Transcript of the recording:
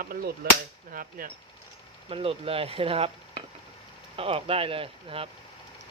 มันหลุดเลยนะครับ เนี่ย มันหลุดเลยนะครับ เอาออกได้เลยนะครับ